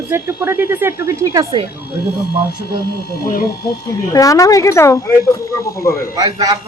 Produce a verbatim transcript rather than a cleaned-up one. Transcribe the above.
যেটুকু করে দিতেছে একটু ঠিক আছে। রান্না হয়ে দাও।